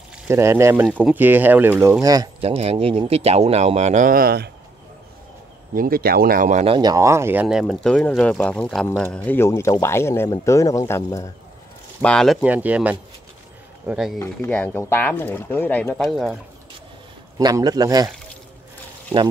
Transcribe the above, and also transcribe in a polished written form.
Cái này anh em mình cũng chia theo liều lượng ha. Chẳng hạn như những cái chậu nào mà nó nhỏ thì anh em mình tưới nó rơi vào khoảng tầm, ví dụ như chậu 7 anh em mình tưới nó khoảng tầm 3 lít nha anh chị em mình. Ở đây thì cái vàng chậu 8 thì tưới ở đây nó tới 5 lít lần ha. 5.